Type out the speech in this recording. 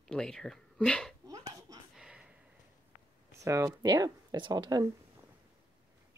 Later. So yeah, it's all done.